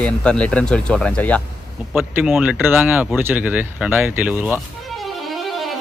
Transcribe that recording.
எத்தனை லிட்டருன்னு சொல்லி சொல்கிறேன். சரியா? 33 லிட்டரு தாங்க பிடிச்சிருக்குது. 2070 ரூபா.